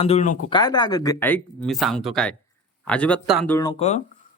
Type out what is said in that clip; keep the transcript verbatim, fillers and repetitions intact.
तांदूळ नको. काय लाग, ऐक मी सांगतो काय, अजिबात तांदूळ नको.